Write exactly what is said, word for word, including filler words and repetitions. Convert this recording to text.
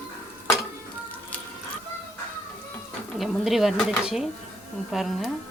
இங்கே முந்திரி வந்துச்சு பாருங்கள்.